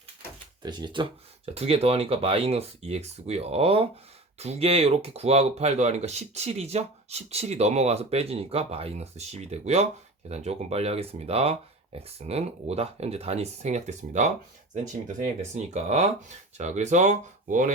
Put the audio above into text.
되시겠죠? 자, 두 개 더하니까 마이너스 2x고요. 두 개 이렇게 9하고 8 더하니까 17이죠? 17이 넘어가서 빼지니까 마이너스 10이 되고요. 계산 조금 빨리 하겠습니다. X는 5다. 현재 단위 생략됐습니다. 센티미터 생략됐으니까. 자, 그래서 원의